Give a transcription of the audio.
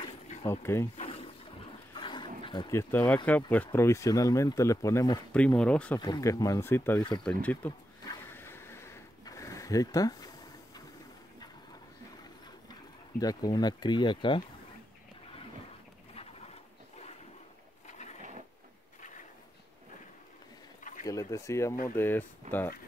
Ok. Aquí esta vaca, pues provisionalmente le ponemos Primorosa porque es mansita, dice Penchito. Y ahí está. Ya con una cría acá. Que les decíamos de esta.